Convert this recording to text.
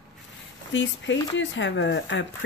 These pages have a